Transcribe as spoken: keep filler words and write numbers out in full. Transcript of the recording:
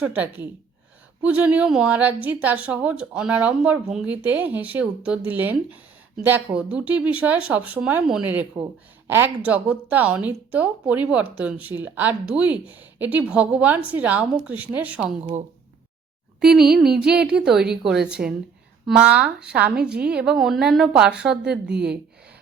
কি? পূজনীয় মহারাজজি তার সহজ অনাড়ম্বর ভঙ্গিতে হেসে উত্তর দিলেন, দেখো, দুটি বিষয় সবসময় মনে রেখো। এক, জগৎটা অনিত্য, পরিবর্তনশীল, আর দুই, এটি ভগবান শ্রী রামকৃষ্ণের সংঘ। তিনি নিজে এটি তৈরি করেছেন, মা, স্বামীজি এবং অন্যান্য পার্ষদদের দিয়ে।